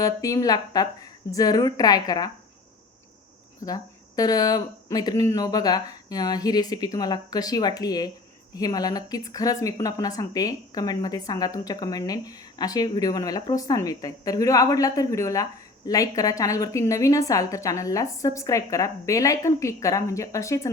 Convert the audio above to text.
अप्रतिम लागतात, जरूर ट्राय करा. बघा तर मैत्रिणींनो, बघा ही रेसिपी तुम्हाला कशी वाटली आहे हे मला नक्कीच, खरंच मी पुन्हा पुन्हा सांगते, कमेंटमध्ये सांगा. तुमच्या कमेंटने असे व्हिडिओ बनवायला प्रोत्साहन मिळतं आहे. तर व्हिडिओ आवडला तर व्हिडिओला लाईक करा. चॅनलवरती नवीन असाल तर चॅनलला सबस्क्राईब करा, bell icon click करा, म्हणजे असेच.